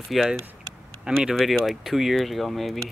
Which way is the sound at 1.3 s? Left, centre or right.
Centre.